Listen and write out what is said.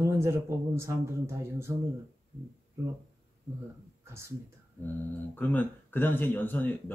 정원제를 뽑은 사람들은 다 연선으로 갔습니다. 그러면 그 당시에 연선이